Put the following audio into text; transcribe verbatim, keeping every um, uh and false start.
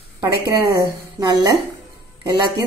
படைக்கிற நாளில் எல்லாத்தையும்.